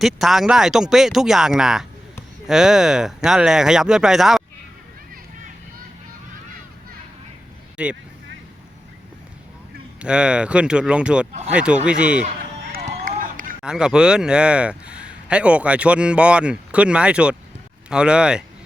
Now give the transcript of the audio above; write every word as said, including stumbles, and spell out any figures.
ทิศทางได้ต้องเป๊ะทุกอย่างนะ เออ นั่นแหละขยับด้วยปลายเท้า สิบ เออ ขึ้นสุดลงสุดให้ถูกวิธี หันกับพื้น เออ ให้อกอะชนบอลขึ้นมาให้สุด เอาเลย